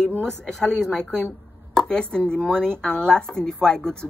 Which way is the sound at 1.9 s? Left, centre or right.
Centre.